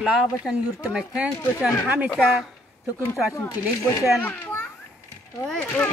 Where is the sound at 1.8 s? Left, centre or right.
Right.